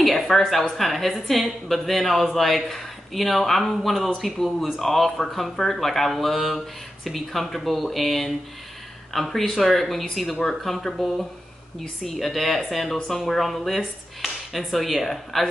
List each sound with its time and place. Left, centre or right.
0.0 s a woman's voice: centre
13.2 s a woman's voice: centre